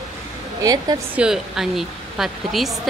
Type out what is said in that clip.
Это все они по 300.